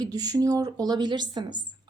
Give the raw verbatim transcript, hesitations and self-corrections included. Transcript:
Düşünüyor olabilirsiniz.